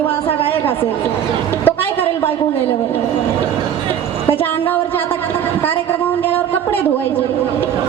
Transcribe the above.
असा गायक असेल, तो काय करेल बायको गेल्यावर? त्याच्या अंगावरचे आता कार्यक्रमाहून गेल्यावर कपडे धुवायचे.